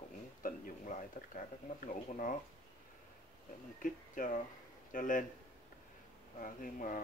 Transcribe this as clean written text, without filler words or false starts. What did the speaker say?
Cũng tận dụng lại tất cả các mất ngủ của nó để mình kích cho lên. Và khi mà.